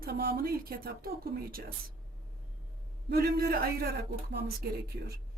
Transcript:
Tamamını ilk etapta okumayacağız. Bölümleri ayırarak okumamız gerekiyor.